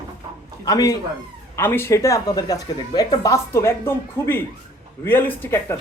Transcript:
আমি সেটাই আপনাদের কাছে দেখবো, একটা বাস্তব একদম খুবই রিয়েলিস্টিক একটা।